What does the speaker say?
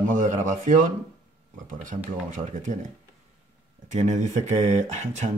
Modo de grabación, pues, por ejemplo, vamos a ver qué tiene. Dice que